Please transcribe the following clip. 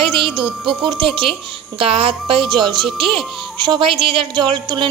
এই দুধপুকুর থেকে গা হাত পায়ে জল ছিটিয়ে সবাই যে যার জল তুলে।